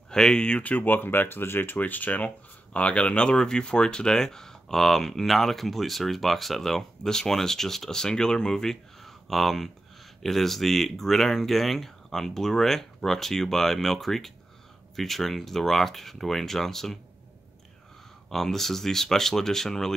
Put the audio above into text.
Hey YouTube, welcome back to the J2H channel. I got another review for you today. Not a complete series box set though. This one is just a singular movie. It is the Gridiron Gang on Blu-ray, brought to you by Mill Creek, featuring The Rock, Dwayne Johnson. This is the special edition release.